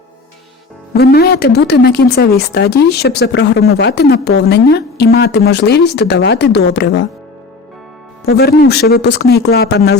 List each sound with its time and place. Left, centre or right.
0.9 s a woman's voice: left
8.3 s a woman's voice: left